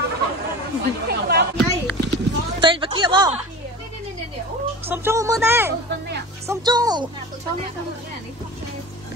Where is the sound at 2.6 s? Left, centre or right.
Centre.